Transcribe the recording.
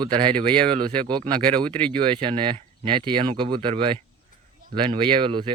કબૂતર હારી વહી આવેલું છે, કોકના ઘરે ઉતરી ગયું હોય છે અને ત્યાંથી એનું કબૂતર ભાઈ લઈને વહી આવેલું છે.